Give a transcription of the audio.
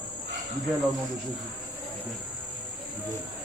Libère-la au nom de Jésus. Libère. Libère.